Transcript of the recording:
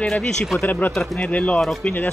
Le radici potrebbero trattenere dell'oro, quindi adesso